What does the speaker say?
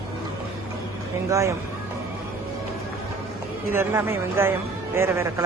வெங்காயம், இது எல்லாமே வெங்காயம் வேறு வேறு கலர்.